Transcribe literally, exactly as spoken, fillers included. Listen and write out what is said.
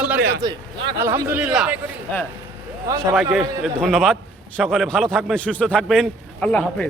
আল্লাহর কাছে আলহামদুলিল্লাহ। হ্যাঁ, সবাইকে ধন্যবাদ। সকলে ভালো থাকবেন, সুস্থ থাকবেন। আল্লাহ হাফেজ।